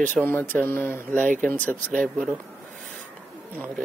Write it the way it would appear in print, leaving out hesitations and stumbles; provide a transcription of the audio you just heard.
So much and like and subscribe करो। और।